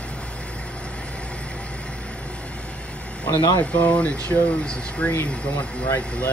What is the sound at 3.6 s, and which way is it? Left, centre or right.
Speech, left.